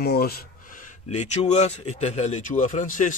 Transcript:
Lechugas, esta es la lechuga francesa.